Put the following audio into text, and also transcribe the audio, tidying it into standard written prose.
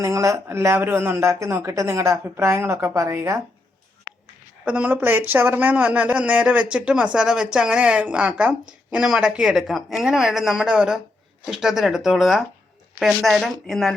നിങ്ങൾ എല്ലാവരും ഒന്ന് ഉണ്ടാക്കി നോക്കിയിട്ട് നിങ്ങളുടെ അഭിപ്രായങ്ങളൊക്കെ പറയുക. അപ്പോൾ നമ്മൾ പ്ലേറ്റ് ഷവർമ എന്ന് പറഞ്ഞാൽ നേരെ വെച്ചിട്ട് മസാല വെച്ച് അങ്ങനെ ആക്കാം, ഇങ്ങനെ മടക്കിയെടുക്കാം. എങ്ങനെ വേണം നമ്മുടെ ഓരോ ഇഷ്ടത്തിനെടുത്തോളുക. അപ്പോൾ എന്തായാലും ഈ നല്ല